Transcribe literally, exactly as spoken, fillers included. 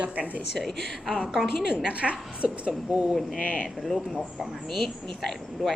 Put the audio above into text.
อกกันเฉยๆเอ่อกองที่หนึ่งนะคะ สุขสมบูรณ์แน่เป็นรูปนกประมาณนี้มีสายรุ้งด้วย